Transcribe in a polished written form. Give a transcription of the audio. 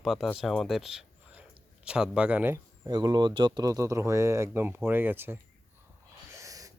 পাতা আছে আমাদের ছাদ বাগানে, এগুলো যত্রতত্র হয়ে একদম ভরে গেছে।